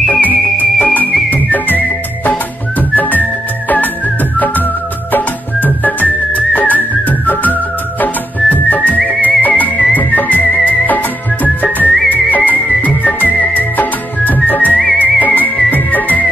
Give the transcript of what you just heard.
(no speech)